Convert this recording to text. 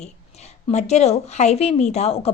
మధ్యలో హైవే మీద ఒక